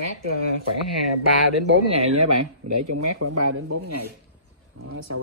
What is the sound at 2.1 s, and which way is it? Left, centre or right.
Speech, right.